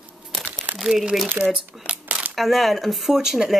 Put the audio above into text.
Really, really good. And then, unfortunately,